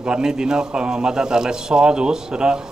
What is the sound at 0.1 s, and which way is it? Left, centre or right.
A man's voice, centre.